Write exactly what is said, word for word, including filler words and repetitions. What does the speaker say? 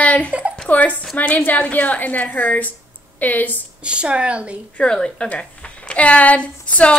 And of course, my name's Abigail, and then hers is Shirley. Shirley. Okay. And so.